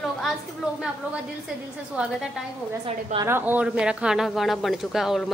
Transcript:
आज के ब्लॉग में आप लोगों का दिल से दिल से स्वागत है। टाइम हो गया 12:30 और मेरा खाना वाना बन चुका है।